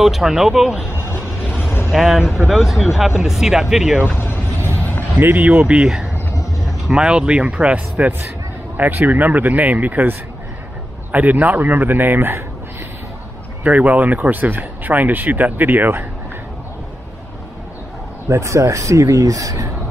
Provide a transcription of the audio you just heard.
Tarnovo, and for those who happen to see that video, maybe you will be mildly impressed that I actually remember the name, because I did not remember the name very well in the course of trying to shoot that video. Let's see these